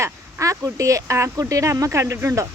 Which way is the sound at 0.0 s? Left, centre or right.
Right.